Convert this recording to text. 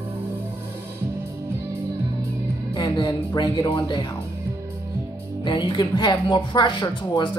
And then bring it on down. Now you can have more pressure towards